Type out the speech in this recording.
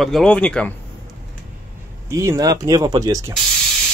Подголовником и на пневмоподвеске.